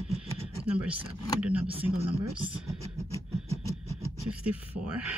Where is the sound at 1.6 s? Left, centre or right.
Centre.